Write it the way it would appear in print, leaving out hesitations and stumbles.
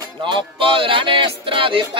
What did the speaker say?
No podrán extraditar.